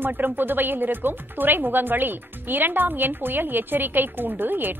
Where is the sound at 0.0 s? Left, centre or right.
Right.